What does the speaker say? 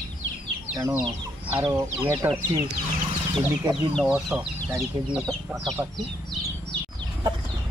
ତେଣୁ ଆର ୱେଟ୍ ଅଛି 3 KG 900, 4 KG ପାଖାପାଖି।